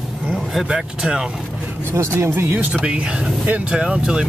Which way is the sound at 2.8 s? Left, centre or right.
Centre.